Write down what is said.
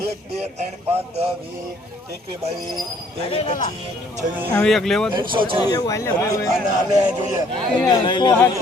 1, 2, 3, 5, 10, 20, 21, 22, 23, 25, 26. હવે એક લેવા દો. 326. આના હાલે જોઈએ.